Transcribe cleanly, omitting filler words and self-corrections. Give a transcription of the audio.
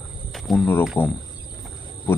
অন্যরকম।